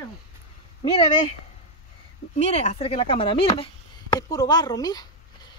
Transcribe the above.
Mire, ve. Mire, acerque la cámara, mire, ve. Es puro barro, mire.